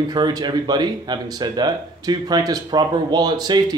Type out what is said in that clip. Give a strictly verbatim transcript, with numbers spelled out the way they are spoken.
Encourage everybody, having said that, to practice proper wallet safety.